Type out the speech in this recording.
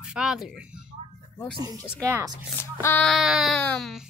Father. Mostly just grass.